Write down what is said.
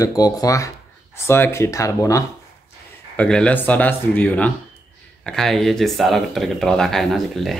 ကိးခွါ စီၤခ့ထါတဘိနီၤ, ပကလဲၤလၢစီၤဒါ studio နီၤ, အခါအံၤ ယစးထီၣ်ကတြဲၤကတြီသးခါအံၤနီၤ ယကလဲၤ